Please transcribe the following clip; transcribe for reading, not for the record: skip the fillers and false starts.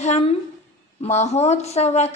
महोत्सव.